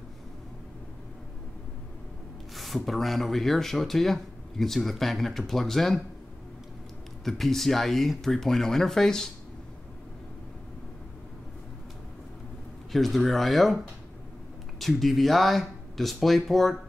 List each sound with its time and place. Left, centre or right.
2.5 s speech: centre
7.2 s speech: centre
12.9 s speech: centre
14.8 s speech: centre